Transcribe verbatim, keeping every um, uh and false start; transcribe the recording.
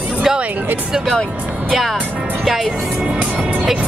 Going. It's still going. Yeah, guys.